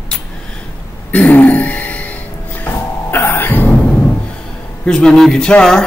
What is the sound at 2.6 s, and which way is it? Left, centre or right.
Music, left.